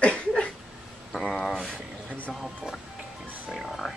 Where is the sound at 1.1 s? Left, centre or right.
Centre.